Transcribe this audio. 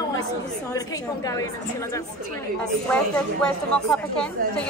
I'm going to keep on going until I don't want to anymore. Where's the mock-up again? So